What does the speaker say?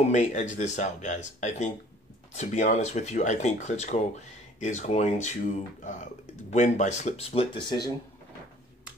May edge this out, guys. I think, to be honest with you, I think Klitschko is going to win by split decision.